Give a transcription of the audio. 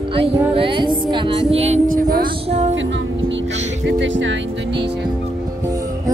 Ai US, canadien, ceva? Că nu am nimic, am decât ăștia Indonesian.